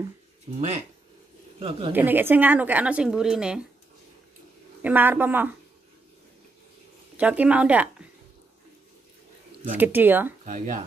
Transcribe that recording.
Semek. Kene kek sing anu kek ana sing mburine. Ki mau apa mau? Coki mau ndak? Gede ya. Gaya.